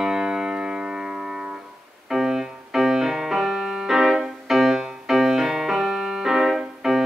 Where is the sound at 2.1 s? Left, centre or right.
Centre.